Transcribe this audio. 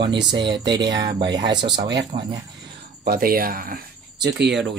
Con IC TDA 7266S các bạn nhé. Và thì trước khi độ.